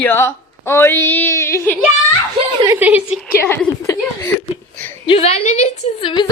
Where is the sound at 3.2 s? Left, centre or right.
Centre.